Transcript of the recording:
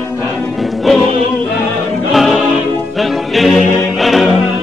Unser ganzes Leben.